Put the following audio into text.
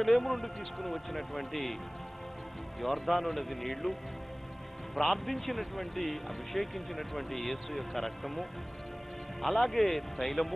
యెరూషలేము నుండి తీసుకుని వచ్చినటువంటి యొర్దాను నది నీళ్లు, ప్రార్థించినటువంటి అభిషేకించినటువంటి యేసు యొక్క రక్తము, అలాగే తైలము.